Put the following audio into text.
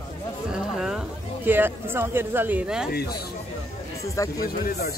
Aham. Que são aqueles ali, né? Isso. Esses daqui.